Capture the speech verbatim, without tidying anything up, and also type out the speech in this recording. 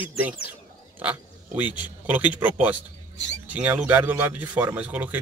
Dentro, tá? O it. Coloquei de propósito. Tinha lugar do lado de fora, mas eu coloquei.